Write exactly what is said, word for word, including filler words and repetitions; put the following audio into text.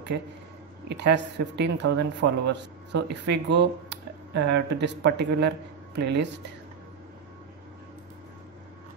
Okay, it has fifteen thousand followers. So if we go uh, to this particular playlist.